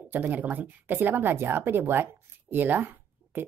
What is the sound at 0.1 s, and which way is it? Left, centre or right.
Speech, right.